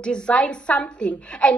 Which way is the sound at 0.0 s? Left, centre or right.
Left.